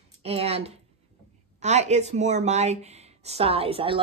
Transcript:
And it's more my size.